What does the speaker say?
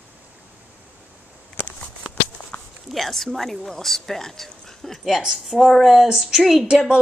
Yes, money well spent. Yes, Flores Tree.